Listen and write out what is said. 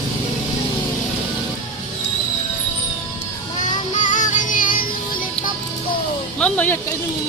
Mama, akin na yung lollipop ko. Mamaya, kainin mo.